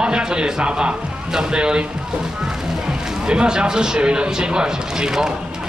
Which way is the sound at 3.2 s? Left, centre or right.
Centre.